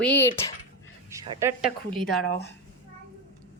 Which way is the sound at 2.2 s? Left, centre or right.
Left.